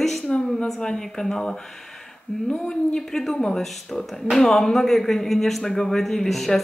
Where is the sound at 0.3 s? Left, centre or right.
Centre.